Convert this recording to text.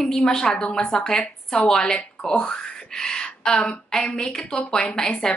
Hindi masyadong masakit sa wallet ko. I make it to a point na I